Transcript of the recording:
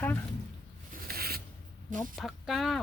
นพเก้า